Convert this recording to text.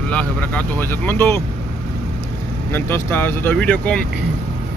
الله وبرکاته. عزتمندو، نن تاسو ته زه دا ویډیو کوم.